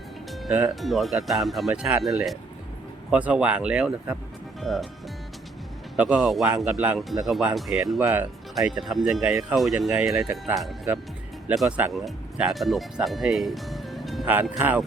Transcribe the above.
นะนอนกันตามธรรมชาตินั่นแหละ พอสว่างแล้วนะครับ แล้วก็วางกำลังนะครับวางแผนว่าใครจะทำยังไงเข้ายังไงอะไรต่างๆนะครับ แล้วก็สั่งจากกนกสั่งให้ ทานข้าว